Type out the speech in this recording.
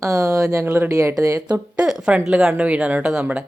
ഞങ്ങൾ റെഡിയായിട്ട് തൊട്ട് ഫ്രണ്ടിൽ കാണുന്ന വീടാണ് കേട്ടോ നമ്മുടെ.